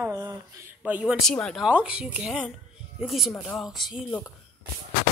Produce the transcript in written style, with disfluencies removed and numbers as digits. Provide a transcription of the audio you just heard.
But you want to see my dogs? You can. You can see my dogs. See, look.